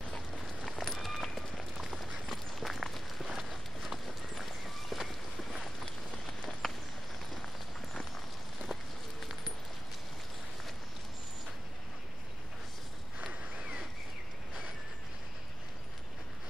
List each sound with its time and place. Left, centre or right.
0.4 s run: centre
1.8 s a sound: centre
2.2 s run: centre
3.3 s clip-clop: centre
6.6 s walk: centre
13.2 s a sound: right